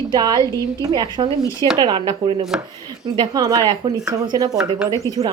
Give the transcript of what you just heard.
ডাল ডিম টিম একসঙ্গে মিশিয়ে একটা রান্না করে নেবো। দেখো আমার এখন ইচ্ছা করছে না পদে পদে কিছু।